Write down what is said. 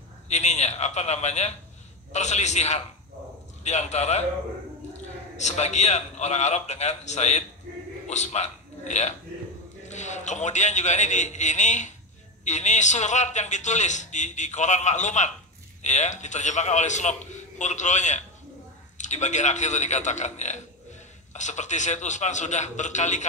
Ininya, apa namanya, perselisihan di antara sebagian orang Arab dengan Said Usman, ya. Kemudian juga ini surat yang ditulis di koran maklumat, ya, diterjemahkan oleh Snouck Hurgronje. Di bagian akhir itu dikatakan, ya, seperti Said Usman sudah berkali-kali.